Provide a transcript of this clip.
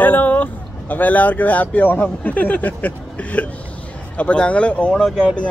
Hello, അപ്പൊ എല്ലാവർക്കും happy Onam. അപ്പൊ ഞങ്ങള് ഓണമൊക്കെ ആയിട്ട്.